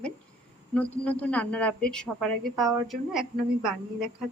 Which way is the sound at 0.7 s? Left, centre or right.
Centre.